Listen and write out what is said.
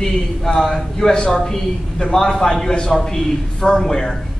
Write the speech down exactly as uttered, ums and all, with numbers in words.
The uh, U S R P, the modified U S R P firmware.